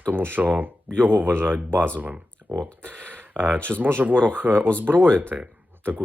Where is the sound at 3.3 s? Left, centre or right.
Right.